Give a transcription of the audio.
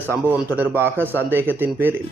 சம்பவம் தொடர்பாக சந்தேகத்தின் பேரில்